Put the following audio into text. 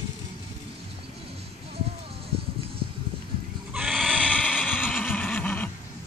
(no speech)